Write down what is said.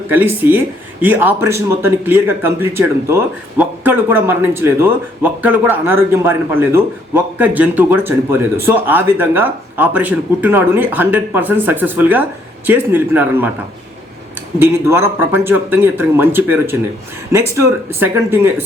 కలిసి ఈ ఆపరేషన్ మొత్తాన్ని క్లియర్గా కంప్లీట్ చేయడంతో ఒక్కళ్ళు కూడా మరణించలేదు, ఒక్కళ్ళు కూడా అనారోగ్యం బారిన పడలేదు, ఒక్క జంతువు కూడా చనిపోలేదు. సో ఆ విధంగా ఆపరేషన్ కుట్టునాడుని 100% సక్సెస్ఫుల్గా చేసి నిలిపినారనమాట. దీని ద్వారా ప్రపంచవ్యాప్తంగా ఇతనికి మంచి పేరు వచ్చింది. Next second thing.